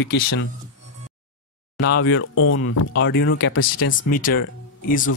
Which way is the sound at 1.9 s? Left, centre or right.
Left.